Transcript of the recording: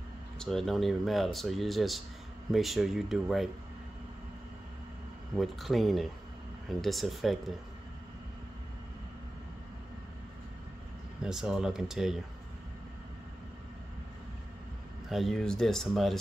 So it don't even matter. So you just make sure you do right with cleaning and disinfecting. That's all I can tell you. I use this. Somebody